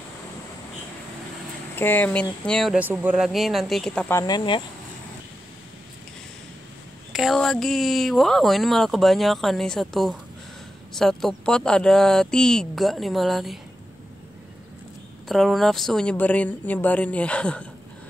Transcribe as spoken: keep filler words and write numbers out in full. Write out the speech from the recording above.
Oke, mintnya udah subur lagi, nanti kita panen ya. Kale lagi. Wow, ini malah kebanyakan nih, satu satu pot ada tiga nih malah nih. Terlalu nafsu nyebarin nyebarin ya.